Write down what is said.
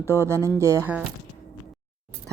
ధనంజయః.